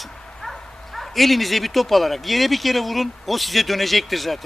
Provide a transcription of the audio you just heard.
Elinize bir top alarak yere bir kere vurun, o size dönecektir zaten.